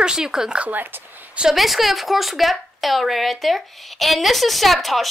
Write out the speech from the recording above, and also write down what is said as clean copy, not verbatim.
You can collect. So basically, of course, we got ElRey right there. And this is Sabotage.